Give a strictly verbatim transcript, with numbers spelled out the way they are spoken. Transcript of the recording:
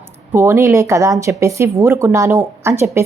పోనీలే కదా అని చెప్పేసి ఊరుకున్నాను అని చెప్పేసి.